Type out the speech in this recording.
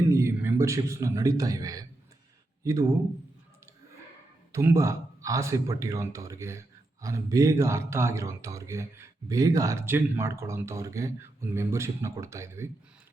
ಈ ಮೆಂಬರ್ಶಿಪ್ಸ್ನ ನಡೀತಾ ಇವೆ. ಇದು ತುಂಬ ಆಸೆ ಪಟ್ಟಿರೋವಂಥವ್ರಿಗೆ, ಬೇಗ ಅರ್ಥ ಆಗಿರೋವಂಥವ್ರಿಗೆ, ಬೇಗ ಅರ್ಜೆಂಟ್ ಮಾಡ್ಕೊಳ್ಳೋವಂಥವ್ರಿಗೆ ಒಂದು ಮೆಂಬರ್ಶಿಪ್ನ ಕೊಡ್ತಾಯಿದ್ವಿ.